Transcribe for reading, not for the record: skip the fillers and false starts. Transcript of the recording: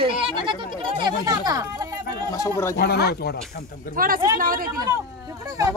थोडासाच नाव रे तिला.